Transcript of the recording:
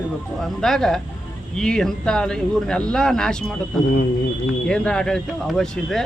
ಇರಬೇಕು ಅಂದಾಗ ಈ ಅಂಥ ಇವ್ರನ್ನೆಲ್ಲ ನಾಶ ಮಾಡುತ್ತಾನೆ ಕೇಂದ್ರ ಆಡಳಿತ ಅವಶ್ಯ ಇದೆ.